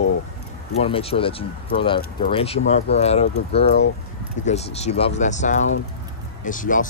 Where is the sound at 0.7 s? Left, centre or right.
Centre.